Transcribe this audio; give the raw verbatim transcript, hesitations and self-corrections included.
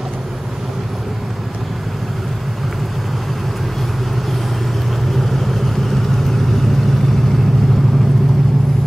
(no speech)